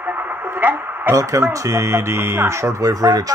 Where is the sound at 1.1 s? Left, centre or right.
Right.